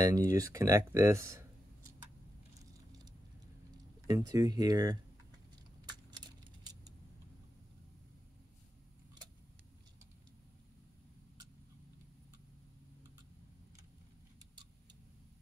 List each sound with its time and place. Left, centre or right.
0.0 s speech: centre
2.6 s a sound: centre
4.1 s speech: centre
6.1 s keys jangling: centre